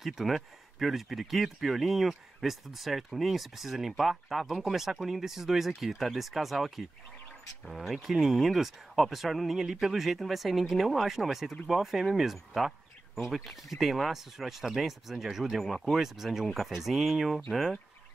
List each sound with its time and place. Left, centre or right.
0.0 s speech: centre